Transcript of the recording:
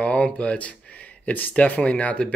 All, but it's definitely not the